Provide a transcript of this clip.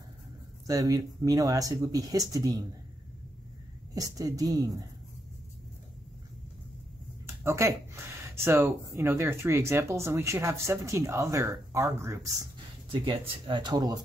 The amino acid would be histidine. Histidine. Okay, so, you know, there are three examples, and we should have 17 other R groups to get a total of